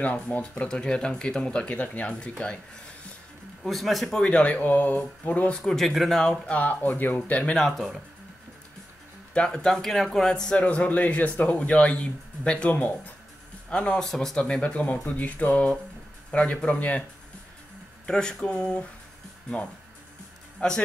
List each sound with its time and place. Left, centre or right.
0.0 s a man's voice: left
3.6 s speech: centre
4.2 s speech: left
5.6 s speech: centre
6.4 s speech: left
7.5 s speech: centre
9.3 s a man's voice: centre
12.7 s speech: left
13.7 s speech: centre
14.0 s speech: centre; by 17.0 s left
18.0 s a man's voice: centre